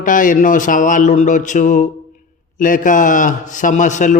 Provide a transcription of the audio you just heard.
ఎన్నో సవాళ్ళు ఉండొచ్చు, లేక సమస్యలు.